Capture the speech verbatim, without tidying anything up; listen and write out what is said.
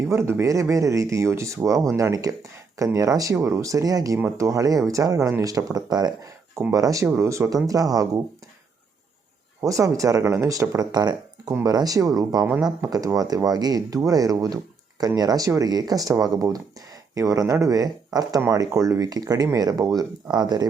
ಇವರದು ಬೇರೆ ಬೇರೆ ರೀತಿ ಯೋಚಿಸುವ ಹೊಂದಾಣಿಕೆ. ಕನ್ಯಾ ರಾಶಿಯವರು ಸರಿಯಾಗಿ ಮತ್ತು ಹಳೆಯ ವಿಚಾರಗಳನ್ನು ಇಷ್ಟಪಡುತ್ತಾರೆ. ಕುಂಭರಾಶಿಯವರು ಸ್ವತಂತ್ರ ಹಾಗೂ ಹೊಸ ವಿಚಾರಗಳನ್ನು ಇಷ್ಟಪಡುತ್ತಾರೆ. ಕುಂಭರಾಶಿಯವರು ಭಾವನಾತ್ಮಕವಾಗಿ ದೂರ ಇರುವುದು ಕನ್ಯಾ ರಾಶಿಯವರಿಗೆ ಕಷ್ಟವಾಗಬಹುದು. ಇವರ ನಡುವೆ ಅರ್ಥ ಮಾಡಿಕೊಳ್ಳುವಿಕೆ ಕಡಿಮೆ ಇರಬಹುದು. ಆದರೆ.